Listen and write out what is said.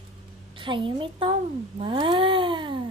ไข่ยังไม่ต้มมา